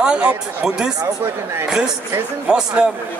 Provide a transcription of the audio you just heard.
Egal ob Buddhist, Christ, Moslem.